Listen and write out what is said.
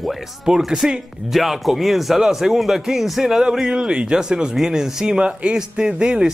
West. Porque sí, ya comienza la segunda quincena de abril y ya se nos viene encima este DLC.